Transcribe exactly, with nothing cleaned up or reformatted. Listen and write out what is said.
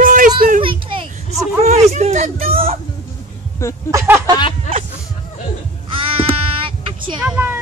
Surprise them! Quickly. Surprise them! The door. And action.